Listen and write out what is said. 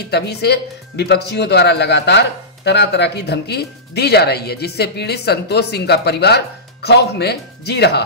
तभी से विपक्षियों द्वारा लगातार तरह तरह की धमकी दी जा रही है, जिससे पीड़ित संतोष सिंह का परिवार खौफ में जी रहा।